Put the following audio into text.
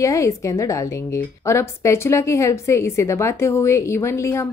है इसके अंदर डाल देंगे। और अब स्पैचुला की हेल्प से इसे दबाते हुए इवनली हम